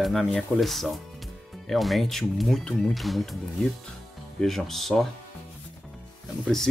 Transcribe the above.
Na minha coleção. Realmente muito, muito, muito bonito. Vejam só. Eu não preciso.